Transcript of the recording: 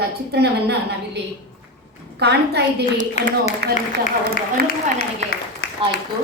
ಚಿತ್ರಣವನ್ನು ನಾವಿಲ್ಲಿ ಕಾಣ್ತಾ ಇದ್ದೀವಿ ಅನ್ನೋ ಅಂತಹ ಒಂದು ಅನುಭವ ನನಗೆ ಆಯಿತು.